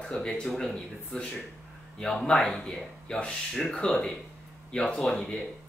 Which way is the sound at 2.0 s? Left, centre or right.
Centre.